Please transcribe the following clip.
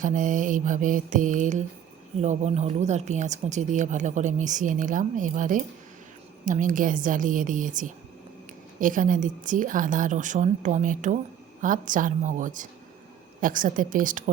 এখানে এইভাবে তেল, লবণ, হলুদ আর পেঁয়াজ কুচি দিয়ে ভালো করে মিশিয়ে নিলাম। এবারে আমি গ্যাস জ্বালিয়ে দিয়েছি। এখানে দিচ্ছি আদা, রসুন, টমেটো আর চার মগজ একসাথে পেস্ট।